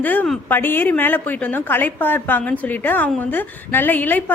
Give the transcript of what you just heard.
படியேறி மேலே போயிட்டு வந்தோம், களைப்பாக இருப்பாங்கன்னு சொல்லிட்டு அவங்க வந்து நல்ல இளைப்பா.